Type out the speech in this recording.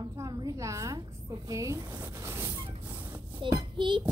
Tom, relax, okay? Did he?